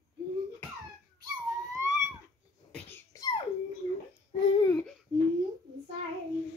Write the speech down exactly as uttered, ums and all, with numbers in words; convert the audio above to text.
Sorry.